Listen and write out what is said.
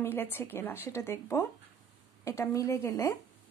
মিলেছে কিনা সেটা দেখব। এটা মিলে গেলে।